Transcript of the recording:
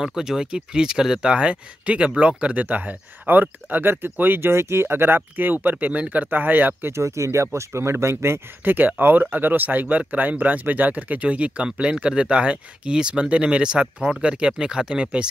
को जो है कि फ्रीज कर देता है, ठीक है, ब्लॉक कर देता है। और अगर कोई जो है कि अगर आपके ऊपर पेमेंट करता है आपके जो है कि India post payment bank में, ठीक है, और अगर वो cyber crime branch में जा करके जो है कि कंप्लेन कर देता है कि इस बंदे ने मेरे साथ फ्रॉड करके अपने खाते में पैसे